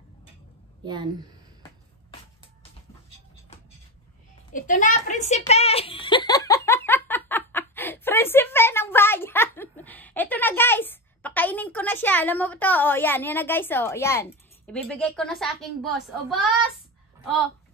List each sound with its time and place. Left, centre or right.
0.8 s a woman's voice: centre
4.5 s a child's voice: centre